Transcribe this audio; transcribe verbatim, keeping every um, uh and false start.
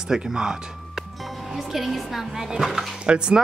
Take him out. Just kidding, it's not magic. It's not.